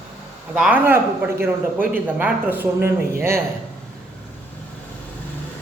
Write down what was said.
அந்த ஆறாப்பு படிக்கிறவன்ட்ட போயிட்டு இந்த மேட்ரை சொன்னேன்னு வையேன்.